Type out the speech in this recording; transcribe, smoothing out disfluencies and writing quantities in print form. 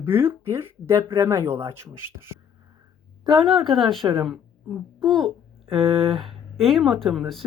Büyük bir depreme yol açmıştır. Değerli arkadaşlarım, bu eğim atımlı.